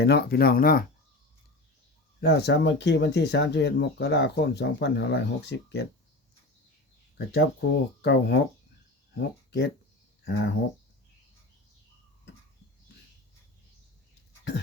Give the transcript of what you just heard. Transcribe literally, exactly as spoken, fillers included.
เนาะพี่น้องเนาะ แล้วสามัคคีวันที่ สามสิบเอ็ด มกราคม สองพันห้าร้อยหกสิบเจ็ด กระจับคู่เก้าหก หกเจ็ด ห้าหก